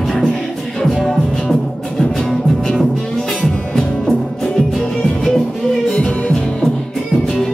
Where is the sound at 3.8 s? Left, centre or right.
Centre.